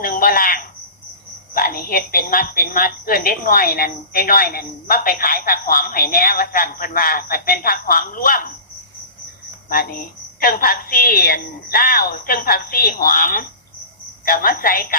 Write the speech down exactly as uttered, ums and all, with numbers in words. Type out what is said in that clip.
หนึ่งบ่ล้าง บัดนี้เฮ็ดเป็นมัดเป็นมัดเอื้อนเด็กน้อยนั่นน้อยๆนั่นมาไปขายผักหอมให้แหน่ว่าซั่นเพิ่นว่าเพิ่นเป็นผักหอมรวม บัดนี้เทิงผักซี่อันลาวเทิงผักซี่หอม ก็มาใส่กั